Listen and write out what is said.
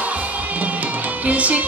其实。